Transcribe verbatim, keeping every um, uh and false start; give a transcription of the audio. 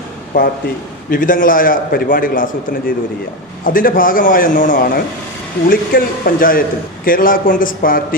Party വിവിധങ്ങളായ പരിപാടികൾ ആസൂത്രണം ചെയ്തു വരികയാണ്. അതിന്റെ ഭാഗമായ എന്നോണമാണ് ഉളിക്കൽ പഞ്ചായത്തിൽ കേരള കോൺഗ്രസ് പാർട്ടി.